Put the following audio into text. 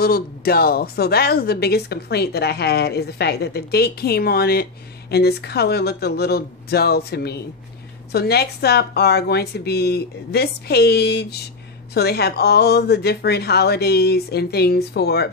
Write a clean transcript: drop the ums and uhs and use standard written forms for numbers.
Little dull. So that was the biggest complaint that I had, is the fact that the date came on it and this color looked a little dull to me. So next up are going to be this page. So they have all of the different holidays and things for